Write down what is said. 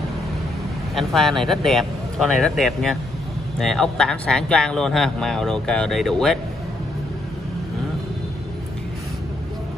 Alpha này rất đẹp, con này rất đẹp nha. Này, ốc 8 sáng choang luôn ha, màu đồ cờ đầy đủ hết.